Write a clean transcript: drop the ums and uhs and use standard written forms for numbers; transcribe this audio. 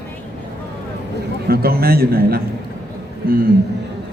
อ่ะกล้องแม่อยู่ไหนล่ะ อืม